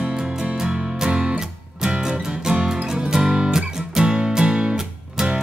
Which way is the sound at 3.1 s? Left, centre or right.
Centre.